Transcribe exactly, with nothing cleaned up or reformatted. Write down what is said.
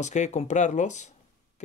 Que comprarlos.